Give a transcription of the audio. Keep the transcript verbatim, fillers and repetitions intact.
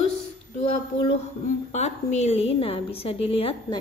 dua puluh empat mili. Nah, bisa dilihat. Nah,